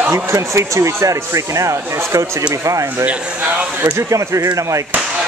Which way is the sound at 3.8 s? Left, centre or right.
Right.